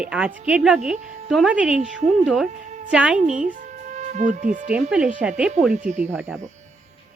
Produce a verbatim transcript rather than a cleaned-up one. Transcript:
আজকের ব্লগে তোমাদের এই সুন্দর চাইনিজ বুদ্ধিস্ট টেম্পলের সাথে পরিচিতি ঘটাবো।